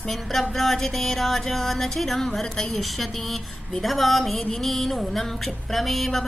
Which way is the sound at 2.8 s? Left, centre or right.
Centre.